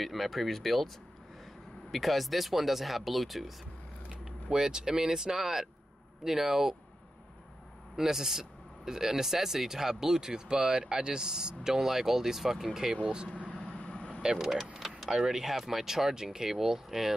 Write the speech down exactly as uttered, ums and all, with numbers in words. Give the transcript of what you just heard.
My previous builds, because this one doesn't have Bluetooth, which, I mean, it's not, you know, necess- a necessity to have Bluetooth, but I just don't like all these fucking cables everywhere. I already have my charging cable, and